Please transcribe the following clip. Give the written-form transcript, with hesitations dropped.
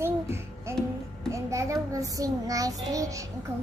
And Dada will sing nicely and.